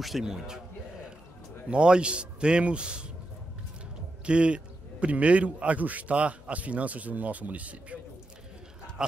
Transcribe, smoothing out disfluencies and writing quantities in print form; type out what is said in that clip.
Gostei muito. Nós temos que primeiro ajustar as finanças do nosso município. A